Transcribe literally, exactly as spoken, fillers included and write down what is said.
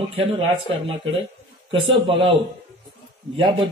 प्रामुख्यानं राजकारणाकडे कसं बघावं याबद्दल.